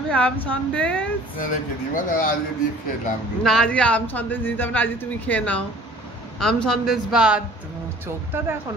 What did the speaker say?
আম সন্দেশ না, রেখে দিই, বলো আজকে দিয়ে খেলাম। না, আজকে আম সন্দেশ দিতে হবে না, আজকে তুমি খেয়ে নাও। আম সন্দেশ বাদ। চোখটা দেখো।